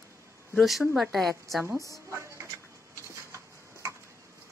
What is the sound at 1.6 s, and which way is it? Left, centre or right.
Speech, right.